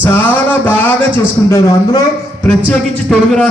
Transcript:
చాలా బాగా చేసుకుంటారు. అందులో ప్రత్యేకించి తెలుగు.